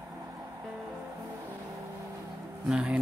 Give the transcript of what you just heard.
Nah,